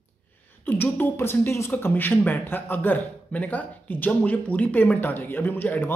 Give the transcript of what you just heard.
तो जो 2% उसका कमीशन बैठ रहा है, अगर मैंने कहा कि जब मुझे पूरी पेमेंट आ जाएगी, अभी मुझे एडवांस।